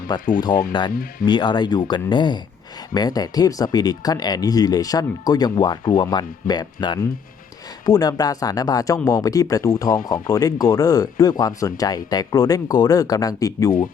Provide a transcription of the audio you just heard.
ประตูทองนั้นมีอะไรอยู่กันแน่ แม้แต่เทพสปิริตขั้น Annihilation ก็ยังหวาดกลัวมันแบบนั้น ผู้นำปราสาทนภาจ้องมองไปที่ประตูทองของโกลเด้นโกเลอร์ด้วยความสนใจ แต่โกลเด้นโกเลอร์กำลังติดอยู่